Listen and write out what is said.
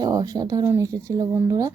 অসাধারণ এসেছিল বন্ধুরা।